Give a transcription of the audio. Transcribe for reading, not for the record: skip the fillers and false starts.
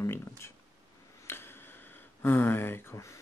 Ominąć. Ojejku.